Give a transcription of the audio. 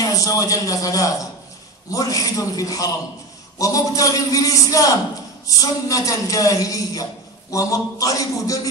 عز وجل ثلاثة: ملحد في الحرم، ومبتغ في الإسلام سنة الجاهلية، ومضطرب دم.